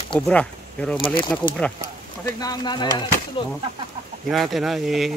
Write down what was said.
Cobra, pero maliit na cobra. Masig na ang nanay ang sulod. Oh. Tingnan natin ha.